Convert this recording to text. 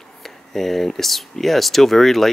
And it's, yeah, it's still very light.